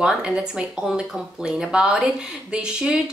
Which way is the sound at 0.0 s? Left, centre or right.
Centre.